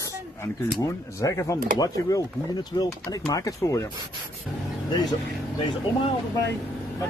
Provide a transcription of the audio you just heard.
En dan kun je gewoon zeggen van wat je wil, hoe je het wil en ik maak het voor je. Deze omhaal erbij met